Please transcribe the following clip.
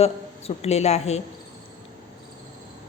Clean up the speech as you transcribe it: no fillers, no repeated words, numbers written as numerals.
सुटलेलं आहे.